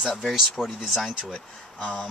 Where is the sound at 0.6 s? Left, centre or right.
Left.